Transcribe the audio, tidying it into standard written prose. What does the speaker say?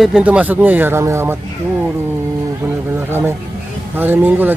Pintu masuknya ya ramai amat. Waduh, benar-benar ramai. Hari Minggu lagi.